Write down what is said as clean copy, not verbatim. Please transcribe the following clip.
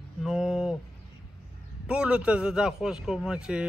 نو ټولو ته زه دا خواست کوم چې.